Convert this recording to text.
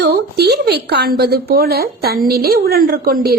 தீர்வை காண்பது போல தன்னிலே உழன்று கொண்டிருக்கிறார்.